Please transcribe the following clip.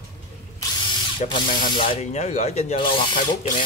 Chụp hình màn hình lại thì nhớ gửi trên Zalo hoặc Facebook cho em.